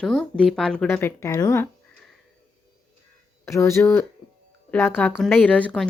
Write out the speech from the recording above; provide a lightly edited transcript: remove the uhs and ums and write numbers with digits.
దీపాలు కూడా పెట్టారు. రోజులా కాకుండా ఈరోజు కొంచెం.